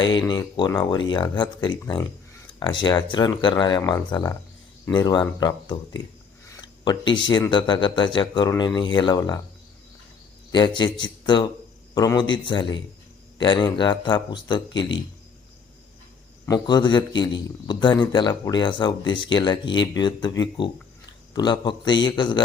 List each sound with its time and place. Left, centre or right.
0.3 s speech: centre
10.5 s speech: centre
16.5 s speech: centre